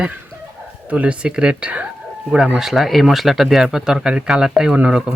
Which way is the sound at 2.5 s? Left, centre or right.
Centre.